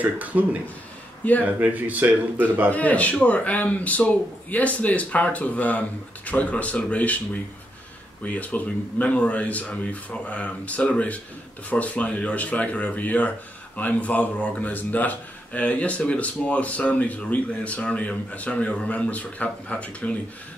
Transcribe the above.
Clooney. Yeah. Maybe you could say a little bit about him. Yeah, sure. So yesterday, as part of the Tricolour celebration, we I suppose we memorise and we celebrate the first flying of the Irish flag here every year, and I'm involved with organising that. Yesterday we had a small ceremony, the wreath laying ceremony, a ceremony of remembrance for Captain Patrick Clooney.